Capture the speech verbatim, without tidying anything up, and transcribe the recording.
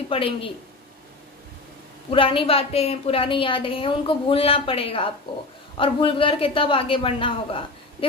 पड़ेंगी। पुरानी बातें हैं, पुरानी यादें हैं, उनको भूलना पड़ेगा आपको और भूल करके तब आगे बढ़ना होगा।